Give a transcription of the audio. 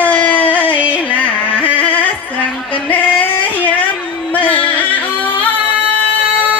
Ơi, lả sương ꞌcợn đé hiêm ơi.